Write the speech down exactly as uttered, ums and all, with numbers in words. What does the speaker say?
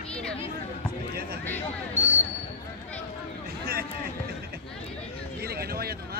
Dile que no vaya a tomar.